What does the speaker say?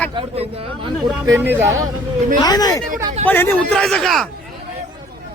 त्यांनी जा तुम्ही. नाही नाही, पण ह्यांनी उतरायचं का?